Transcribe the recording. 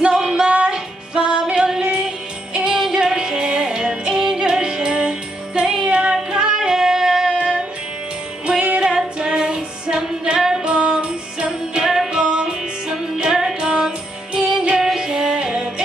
Not my family in your hand, they are crying. With their tanks and their bombs and their bombs and their guns in your hand.